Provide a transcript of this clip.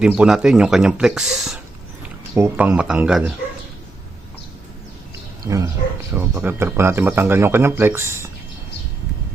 Din po natin yung kanyang flex upang matanggal. Yun. So pagkatapos po natin matanggal yung kanyang flex,